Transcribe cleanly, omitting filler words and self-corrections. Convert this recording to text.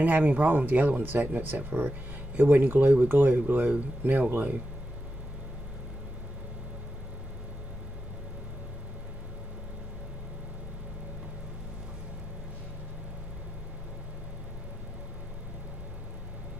Didn't have any problem with the other one setting except for it wouldn't glue with glue, nail glue.